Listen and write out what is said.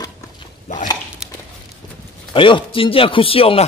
来，哎呦，真正酷爽啦！